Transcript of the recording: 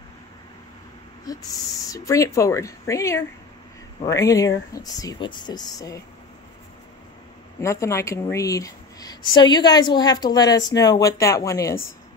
Let's bring it forward. Bring it here. Bring it here. Let's see. What's this say? Nothing I can read. So you guys will have to let us know what that one is.